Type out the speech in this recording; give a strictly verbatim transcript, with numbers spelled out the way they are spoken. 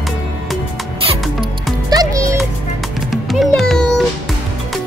Doggy! Hello!